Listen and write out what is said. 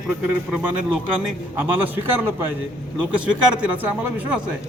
प्रक्रियेप्रमाणे लोकांनी आम्हाला स्वीकारलं पाहिजे. लोक स्वीकारतील असा आम्हाला विश्वास आहे.